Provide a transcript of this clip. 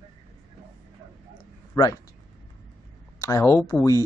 Right. I hope we